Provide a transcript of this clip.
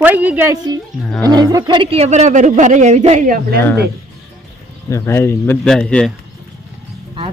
કોઈ ગયા છે અને જો ખડકીએ બરાબર ઉભા રહી આવી જાય આપણે અંદર. ભાઈ બધા છે.